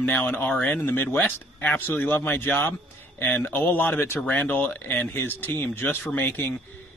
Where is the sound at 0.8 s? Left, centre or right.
Left.